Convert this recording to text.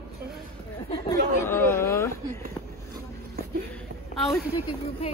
Oh, we should take a group.